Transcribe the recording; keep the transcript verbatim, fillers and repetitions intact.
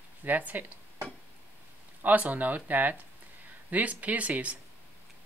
That's it. Also note that these pieces